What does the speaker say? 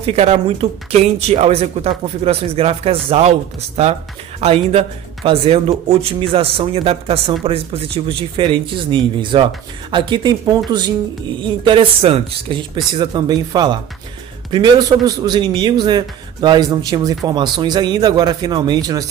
Ficará muito quente ao executar configurações gráficas altas, tá? Ainda fazendo otimização e adaptação para dispositivos de diferentes níveis, ó. Aqui tem pontos interessantes que a gente precisa também falar. Primeiro sobre os inimigos, né? Nós não tínhamos informações ainda, agora finalmente nós